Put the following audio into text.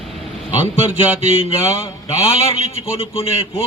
అంతర్జాతీయంగా డాలర్లు ఇచ్చి కొనుక్కునే.